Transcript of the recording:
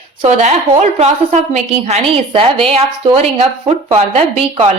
So the whole process of making honey is a way of storing up food for the bee colony.